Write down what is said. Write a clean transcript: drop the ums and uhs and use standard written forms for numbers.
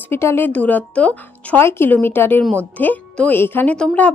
হসপিটালের দূরত্ব 6 কিলোমিটারের মধ্যে। তো এখানে তোমরা